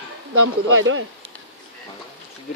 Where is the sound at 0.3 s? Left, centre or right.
Right.